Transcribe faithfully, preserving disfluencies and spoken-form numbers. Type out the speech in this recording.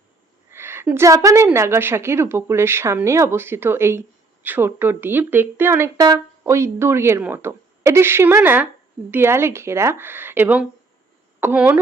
জাপানের নাগাসাকির উপকূলের সামনে অবস্থিত এই ছোট্ট দ্বীপ দেখতে অনেকটা ওই দুর্গের মতো। এটির সীমানা দেয়ালে ঘেরা এবং ঘন।